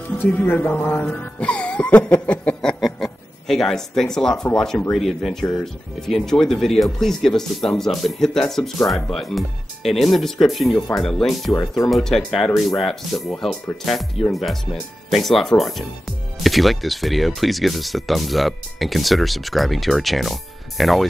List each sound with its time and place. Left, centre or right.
0.3 s speech: left
1.1 s music: centre
2.8 s speech: centre